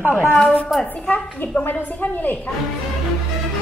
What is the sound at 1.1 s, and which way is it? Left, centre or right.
Speech, left.